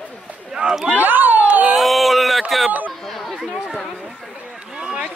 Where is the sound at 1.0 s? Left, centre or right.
Right.